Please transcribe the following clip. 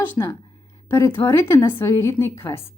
Можна перетворити на своєрідний квест.